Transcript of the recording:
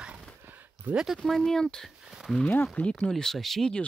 В этот момент меня окликнули соседи.